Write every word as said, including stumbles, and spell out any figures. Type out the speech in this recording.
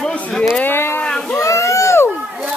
Yeah! Woo!